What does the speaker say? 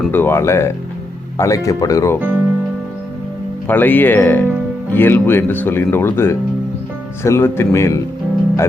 கொண்டு வாழ அழைக்கப்படுகிறோம். பழைய இயல்பு என்று சொல்கின்ற பொழுது செல்வத்தின் மேல்.